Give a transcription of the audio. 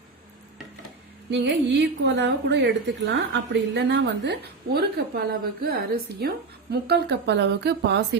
நீங்கள் ஈக்குவலாக கூட எடுத்துக்கலாம். அப்படி இல்லைன்னா வந்து 1 கப் அளவுக்கு அரிசியும் 3/4 கப் அளவுக்கு பாசி.